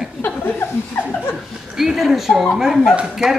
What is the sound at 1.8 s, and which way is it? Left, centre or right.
Speech, centre.